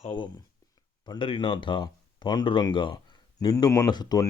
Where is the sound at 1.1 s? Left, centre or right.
Left.